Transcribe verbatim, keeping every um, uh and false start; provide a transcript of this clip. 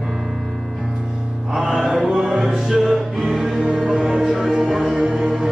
I worship you. Come on, church, worship.